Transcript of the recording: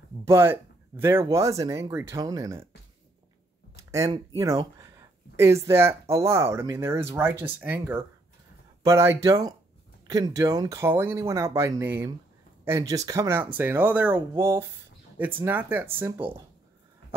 But there was an angry tone in it. And, you know, is that allowed? I mean, there is righteous anger, but I don't condone calling anyone out by name and just coming out and saying, oh, they're a wolf. It's not that simple.